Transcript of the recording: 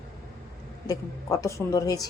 দেখুন কত সুন্দর হয়েছে।